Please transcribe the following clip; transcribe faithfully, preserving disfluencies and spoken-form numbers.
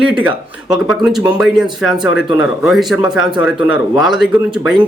కంప్లీట్గా ఒక పక్క నుంచి ముంబై ఇండియన్స్ ఫ్యాన్స్ ఎవరైతే ఉన్నారో, రోహిత్ శర్మ ఫ్యాన్స్ ఎవరైతే ఉన్నారో, వాళ్ళ దగ్గర నుంచి భయం.